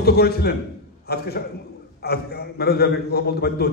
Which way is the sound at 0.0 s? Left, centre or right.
Left.